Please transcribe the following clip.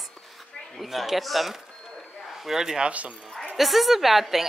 We could get them. We already have some though. This is a bad thing.